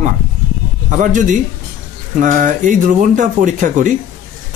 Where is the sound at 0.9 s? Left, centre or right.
Right.